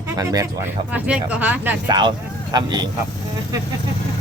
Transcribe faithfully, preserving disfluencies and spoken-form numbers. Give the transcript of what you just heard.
มันแม่สวนครับ บ้านแม่กอน สาวทำเองครับ